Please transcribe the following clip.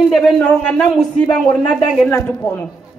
Debe noxo ŋa na musiba ŋori na dange lantu kono.